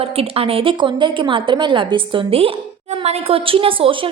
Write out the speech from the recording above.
Kit అనేది కొందరికి మాత్రమే లభిస్తుంది. మనకి వచ్చిన సోషల్.